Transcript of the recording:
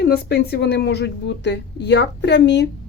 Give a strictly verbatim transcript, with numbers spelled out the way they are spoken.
На спинці вони можуть бути як прямі,